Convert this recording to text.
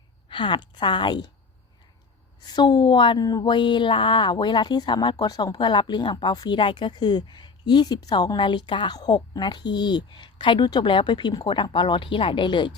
หาดทราย ส่วนเวลาที่สามารถกดส่งเพื่อรับลิงก์อั่งเปาฟรีได้ก็คือ 22นาฬิกา6นาที ใครดูจบแล้วไปพิมพ์โค้ดอั่งเปารอที่ไลน์ได้เลย